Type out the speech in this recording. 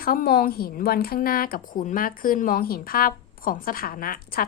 เขามองเห็นวันข้างหน้ากับคุณมากขึ้น มองเห็นภาพของสถานะชัด